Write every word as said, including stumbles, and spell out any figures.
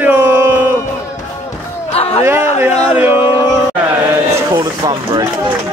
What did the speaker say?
It's called a Bunbury.